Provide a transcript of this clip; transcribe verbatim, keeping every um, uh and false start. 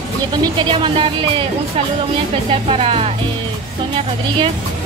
Yo también quería mandarle un saludo muy especial para eh, Sonia Rodríguez.